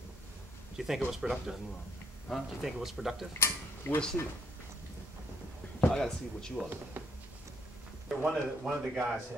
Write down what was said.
Do you think it was productive? Nothing wrong. Huh? Do you think it was productive? We'll see. I gotta see what you all about. One of the guys had.